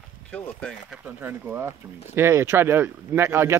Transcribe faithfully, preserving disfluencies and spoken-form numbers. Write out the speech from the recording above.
Kill the thing. It kept on trying to go after me. So Yeah, yeah. Try to uh, get.